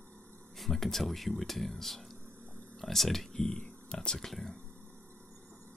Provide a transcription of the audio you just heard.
I can tell you it is. I said he, that's a clue.